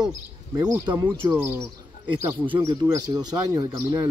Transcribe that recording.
Me gusta mucho esta función que tuve hace 2 años de caminar.